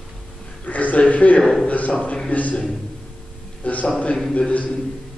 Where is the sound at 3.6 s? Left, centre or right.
Left.